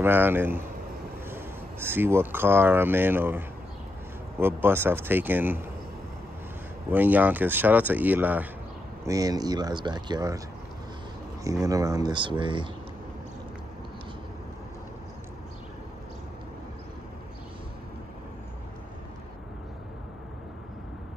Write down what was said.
Around and see what car I'm in or what bus I've taken. We're in Yonkers. Shout out to Eli. We in Eli's backyard. He went around this way.